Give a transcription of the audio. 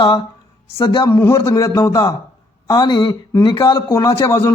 सध्या मुहूर्त मिळत नव्हता आणि निकाल कोणाच्या बाजूने.